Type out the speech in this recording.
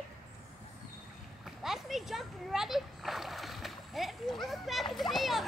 That's me jumping, ready? And if you look back at the video.